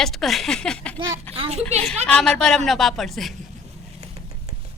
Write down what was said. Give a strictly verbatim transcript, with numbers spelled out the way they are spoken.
Test કરે. આ અમારા પરમનો પાપડ છે.